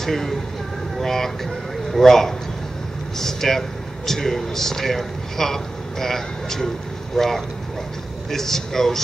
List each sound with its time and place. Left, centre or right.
0.0 s speech: centre
0.9 s a sound: centre
3.2 s speech: centre